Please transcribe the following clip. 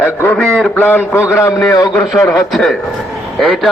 এক গভীর plan programme নিয়ে অগ্রসর হচ্ছে। এটা।